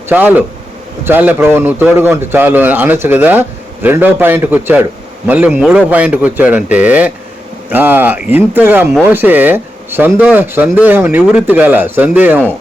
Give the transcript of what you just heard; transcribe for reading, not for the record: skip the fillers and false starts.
చాలు చాలే ప్రభు, నువ్వు తోడుగా ఉంటే చాలు అని అనొచ్చు కదా. రెండో పాయింట్కి వచ్చాడు, మళ్ళీ మూడో పాయింట్కి వచ్చాడంటే ఇంతగా మోసే సందేహం నివృత్తి గల సందేహం.